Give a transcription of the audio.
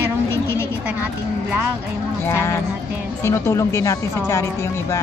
Meron din kinikita ng ating vlog, ay mga channel natin. Tinutulong din natin sa charity yung iba.